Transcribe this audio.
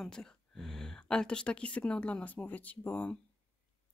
Ale też taki sygnał dla nas, mówię ci, bo.